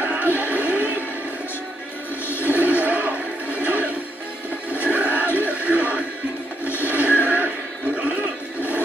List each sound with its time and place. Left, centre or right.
0.0 s music: right
2.2 s music: left
2.5 s music: right
6.8 s a sound: right
7.2 s music: right